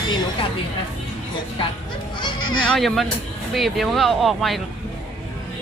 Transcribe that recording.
นี่หนูกัดดิฮะเนี่ยกัด ไม่เอาอย่ามันบีบเดี๋ยวมันก็เอาออกมาอีก